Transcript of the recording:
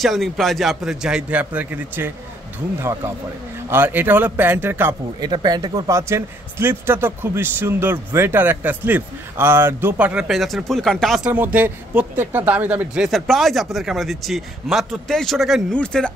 Challenging প্রাইজে আপনাদের জাহিদ ভাই আপনাদেরকে দিচ্ছে ধুম ধামাকা অফারে। আর এটা হলো প্যান্টের কাপড়, এটা প্যান্টের কাপড় পাচ্ছেন। স্লিভসটা তো খুবই সুন্দর ওয়েটার একটা স্লিভ। আর দোপাট্টা পেয়ে যাচ্ছেন ফুল কন্ট্রাস্টের মধ্যে। প্রত্যেকটা দামি দামি ড্রেসের প্রাইস আপনাদেরকে আমরা দিচ্ছি মাত্র 2300 টাকায় নুরসের।